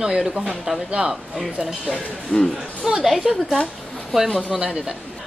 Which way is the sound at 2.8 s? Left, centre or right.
Centre.